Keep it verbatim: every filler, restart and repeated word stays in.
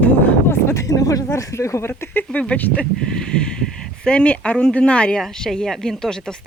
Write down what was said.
Господи, не можу зараз виговорити, вибачте. Семі арундинарія ще є, він теж товстий.